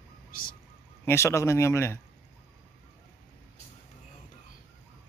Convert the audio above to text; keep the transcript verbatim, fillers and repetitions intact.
Ngesot aku nanti ngambilnya.